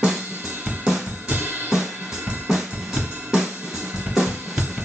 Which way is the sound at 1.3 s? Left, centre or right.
Right.